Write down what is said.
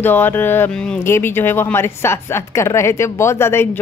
और ये भी जो है वो हमारे साथ साथ कर रहे थे, बहुत ज़्यादा।